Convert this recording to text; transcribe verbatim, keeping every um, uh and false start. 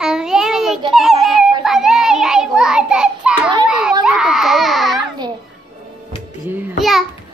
I'm very I wanted the one with the gold around it. Yeah. Yeah.